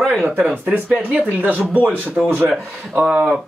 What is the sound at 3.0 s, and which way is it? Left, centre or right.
Speech, centre.